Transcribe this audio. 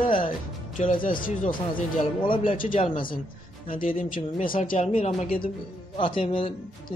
Görəcəksiniz ki, 190 AZN gəlib. Ola bilər ki, gəlməsin. Yəni dediyim kimi mesaj gəlmir, amma gedib ATM.